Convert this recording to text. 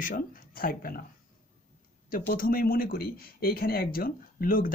থাকবে না। তো প্রথমেই মনে করি এইখানে একজন লোক।